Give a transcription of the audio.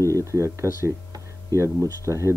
ایتو یک کسی، یک مجتهد.